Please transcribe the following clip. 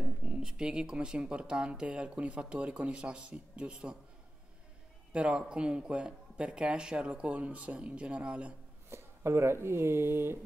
Spieghi come sia importante alcuni fattori con i sassi, giusto? Però comunque, perché Sherlock Holmes in generale? Allora,